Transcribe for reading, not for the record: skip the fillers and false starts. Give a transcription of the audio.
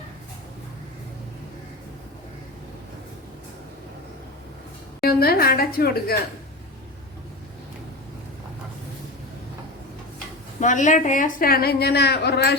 ഒന്ന് അടച്ചു കൊടുക്കുക. നല്ല ടേസ്റ്റാണ്. ഞാൻ ഒരു പ്രാവശ്യം.